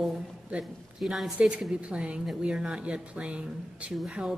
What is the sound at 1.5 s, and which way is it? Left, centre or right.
A woman's voice, centre.